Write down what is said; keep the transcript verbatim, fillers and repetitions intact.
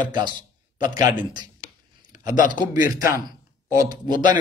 Reerkaas dadkaa dhintay haddaad ku biirtaan ood Waddani.